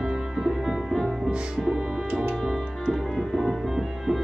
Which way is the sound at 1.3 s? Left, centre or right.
Centre.